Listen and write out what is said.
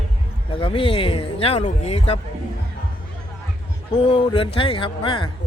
แล้วก็มีเง่าลูกหยีกับ ผู้เดือนชัยครับมา